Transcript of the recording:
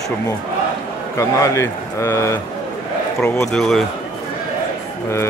Нашому каналі проводили.